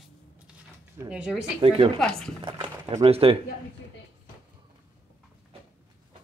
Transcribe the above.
There's your receipt for the Thank you. request. Have a nice day. Yep, you too, thanks.